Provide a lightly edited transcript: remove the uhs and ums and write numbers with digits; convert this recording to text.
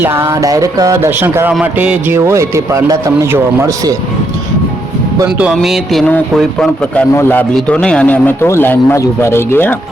Direct દર્શન કરવા માટે જે હોય તે પાંડા તમને જોવા મળશે, પરંતુ અમે તેનો કોઈ પણ પ્રકારનો લાભ લીધો નહીં અને અમે તો લાઇનમાં જ ઊભા રહી ગયા.